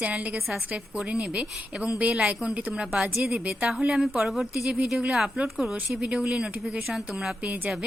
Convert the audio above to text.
চ্যানেলটিকে সাবস্ক্রাইব করে নেবে এবং বেল আইকনটি তোমরা বাজিয়ে দেবে, তাহলে আমি পরবর্তী যে ভিডিওগুলো আপলোড করব সেই ভিডিওগুলির নোটিফিকেশন তোমরা পেয়ে যাবে।